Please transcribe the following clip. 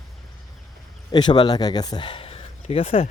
এইসব এলাকায় গেছে, ঠিক আছে।